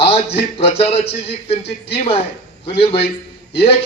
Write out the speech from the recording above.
आज जी प्रचाराची जी त्यांची टीम आहे सुनील भाई, एक.